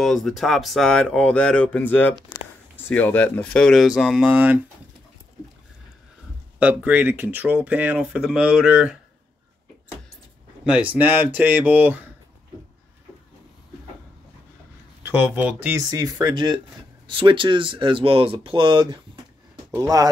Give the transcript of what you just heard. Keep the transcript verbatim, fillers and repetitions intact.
As the top side, all that opens up. See all that in the photos online. Upgraded control panel for the motor. Nice nav table. twelve volt D C frigid switches, as well as a plug. A lot.